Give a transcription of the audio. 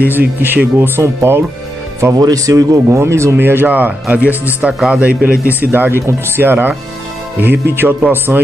Desde que chegou ao São Paulo, favoreceu o Igor Gomes. O meia já havia se destacado aí pela intensidade contra o Ceará e repetiu a atuação.